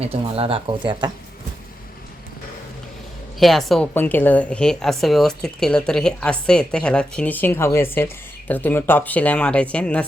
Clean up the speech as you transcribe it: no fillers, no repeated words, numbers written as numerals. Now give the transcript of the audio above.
मी तुम्हाला दाखवते आता. हे असं ओपन केलं, हे असं व्यवस्थित केलं तर हे असं येतं. ह्याला फिनिशिंग हवी असेल तर तुम्ही टॉप शिलाई मारायचे.